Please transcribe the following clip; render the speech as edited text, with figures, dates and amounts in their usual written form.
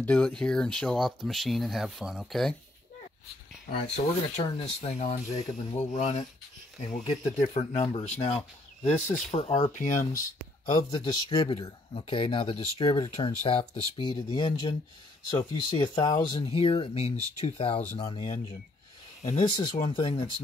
Do it here and show off the machine and have fun, okay? All right, so we're going to turn this thing on, Jacob, and we'll run it and we'll get the different numbers. Now, this is for RPMs of the distributor, okay? Now, the distributor turns half the speed of the engine. So if you see 1,000 here, it means 2,000 on the engine. And this is one thing that's